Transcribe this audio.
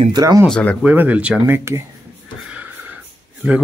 Entramos a la cueva del Chaneque. Luego